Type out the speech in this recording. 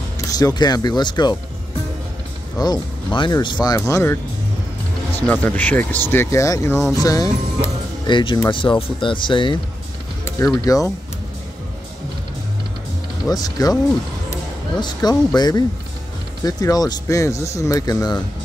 Still can be. Let's go. Oh, minor's 500. It's nothing to shake a stick at, you know what I'm saying? Aging myself with that saying. Here we go. Let's go. Let's go, baby. $50 spins. This is making